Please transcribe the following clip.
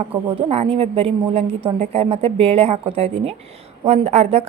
ಹಾಕ್ಕೋಬೋದು. ನಾನಿವತ್ತು ಬರೀ ಮೂಲಂಗಿ, ತೊಂಡೆಕಾಯಿ ಮತ್ತು ಬೇಳೆ ಹಾಕ್ಕೋತಾ ಇದ್ದೀನಿ. ಒಂದು ಅರ್ಧ.